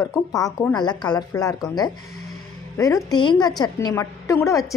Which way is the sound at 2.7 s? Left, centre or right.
Centre.